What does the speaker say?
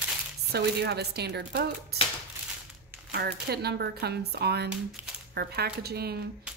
So we do have a standard boat. Our kit number comes on our packaging.